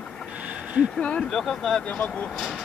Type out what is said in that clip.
Икар. Леха знает, я могу.